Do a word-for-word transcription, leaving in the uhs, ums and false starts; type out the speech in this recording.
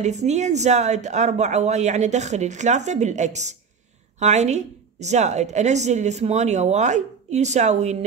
اثنين زائد أربعة y، يعني أدخل الثلاثة بال x، هايني زائد أنزل الثمانية y يساوي.